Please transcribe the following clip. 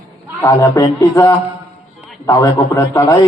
काळ्या पेंटीचा डाव्या कोपऱ्यात चढाई.